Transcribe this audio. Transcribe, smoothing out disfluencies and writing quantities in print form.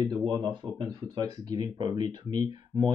The one of OpenFoodFacts is giving probably to me more